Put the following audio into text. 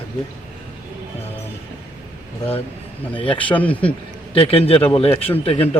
থাকবে। ওরা মানে অ্যাকশন টেকেন যেটা বলে, অ্যাকশন টেকেনটা।